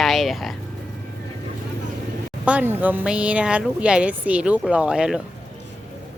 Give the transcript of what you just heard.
เลยค่ะ เปิ้ลก็มีนะคะ ลูกใหญ่ได้ 4 ลูก 100 อะลูก